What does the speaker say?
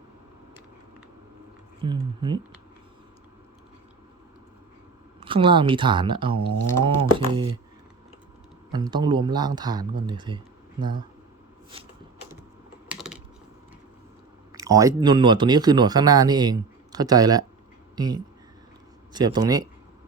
อืมฮึ ข้างล่างมีฐานนะอ๋อโอเค มันต้องรวมร่างฐานก่อนเดี๋ยวสินะ อ๋อไอ้หนวดตรงนี้ก็คือหนวดข้างหน้านี่เอง เข้าใจแล้ว นี่ เสียบตรงนี้